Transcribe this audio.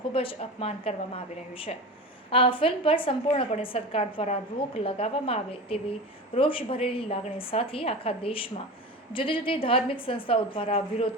ખૂબ જ અપમાન કરવામાં આવી રહ્યું છે. આ ફિલ્મ પર સંપૂર્ણપણે સરકાર દ્વારા રોક લગાવવામાં આવે તેવી રોષભરેલી લાગણી સાથે આખા દેશમાં જુદી જુદી ધાર્મિક સંસ્થાઓ દ્વારા વિરોધ.